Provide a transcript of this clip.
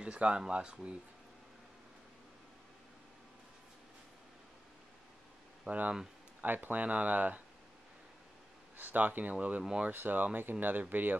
Just got him last week. But I plan on stocking a little bit more, so I'll make another video.